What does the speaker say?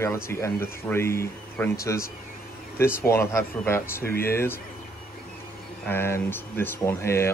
Creality Ender 3 printers. This one I've had for about 2 years, and this one here